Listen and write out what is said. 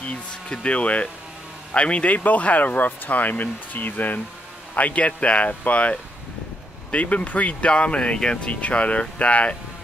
Could do it. I mean, they both had a rough time in the season. I get that, but they've been pretty dominant against each other that